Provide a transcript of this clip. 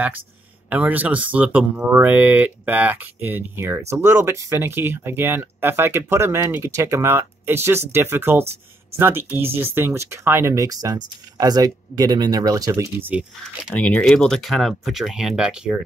And we're just going to slip them right back in here. It's a little bit finicky. Again, if I could put them in, you could take them out. It's just difficult. It's not the easiest thing, which kind of makes sense as I get them in there relatively easy. And again, you're able to kind of put your hand back here.